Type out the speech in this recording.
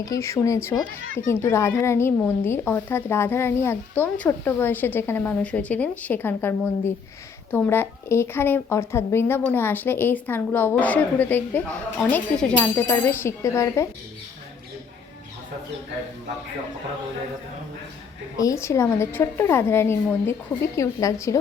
অনেকেই শুনেছো, এটি কিন্তু রাধারানীর মন্দির, অর্থাৎ রাধারানী একদম ছোট্ট বয়সে যেখানে মানুষ হয়েছিলেন সেখানকার মন্দির। তোমরা এখানে অর্থাৎ বৃন্দাবনে আসলে এই স্থানগুলো অবশ্যই ঘুরে দেখবে, অনেক কিছু জানতে পারবে, শিখতে পারবে। এই ছিল আমাদের ছোট্ট রাধারানীর মন্দির, খুবই কিউট লাগছিল।